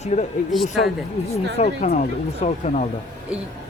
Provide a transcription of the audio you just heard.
Ya da ulusal kanalda.